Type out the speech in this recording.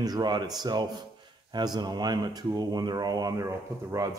Rod itself has an alignment tool. When they're all on there, I'll put the rods